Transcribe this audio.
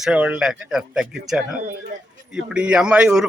లేక కాస్త తగ్గించాను. ఇప్పుడు ఈ అమ్మాయి.